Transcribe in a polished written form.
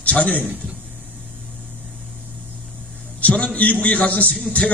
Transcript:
자녀입니다. 저는 이북이 가진 생태가